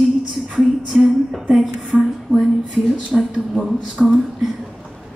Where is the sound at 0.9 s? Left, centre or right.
Centre.